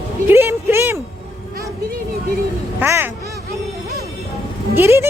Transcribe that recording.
Cream cream, হ্যাঁ গিরিনি।